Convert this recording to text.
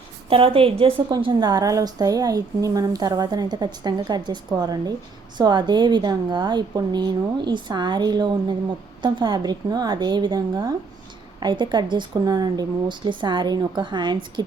తర్వాత ఎడ్జెస్ కొంచెం దారాలు వస్తాయి, వాటిని మనం తర్వాతనైతే ఖచ్చితంగా కట్ చేసుకోవాలండి. సో అదే విధంగా ఇప్పుడు నేను ఈ శారీలో ఉన్నది మొత్తం ఫ్యాబ్రిక్ను అదే విధంగా అయితే కట్ చేసుకున్నానండి. మోస్ట్లీ శారీని ఒక హ్యాండ్స్కి.